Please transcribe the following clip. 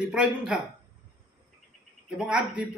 Deprive wngkha. Ebong a deprive.